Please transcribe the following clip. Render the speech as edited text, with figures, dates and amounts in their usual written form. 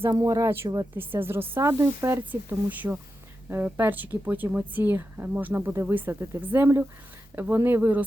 Заморачуватися з розсадою перців, тому що перчики потім оці можна буде висадити в землю. Вони виростуть.